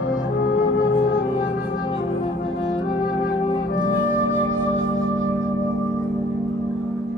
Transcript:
(no speech)